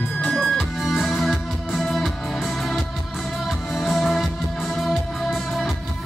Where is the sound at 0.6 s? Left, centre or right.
Centre.